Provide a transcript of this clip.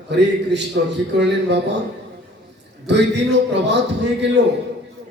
হরে কৃষ্ণ। কি করলেন বাবা? দুই দিনও প্রভাত হয়ে গেল।